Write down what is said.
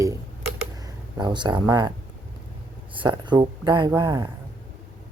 เราสามารถ สรุปได้ว่า